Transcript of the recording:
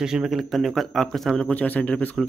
Section में click करने के बाद आपके सामने कुछ ऐसा इंटरफेस खुल।